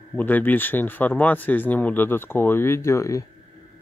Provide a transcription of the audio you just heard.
Буде більше інформації, зніму додаткове відео і.